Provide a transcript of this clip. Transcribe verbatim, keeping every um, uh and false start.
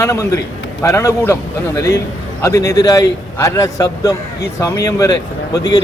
പ്രധാനമന്ത്രി, ഭരണകൂടം എന്ന നിലയിൽ അതിനെതിരായി അര ശബ്ദം ഈ സമയം വരെ പ്രതികരി.